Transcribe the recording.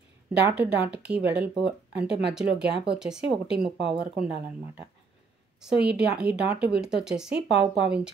Dot డాట్కి వెడల్పు అంటే మధ్యలో గ్యాప్ వచ్చేసి 1.75 వరకు ఉండాలన్నమాట. సో ఈ డాట్ విడత వచ్చేసి పావు పావు ఇంచు.